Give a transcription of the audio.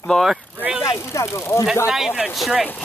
Bar. Really? You got to go all the way. That's not even a trick.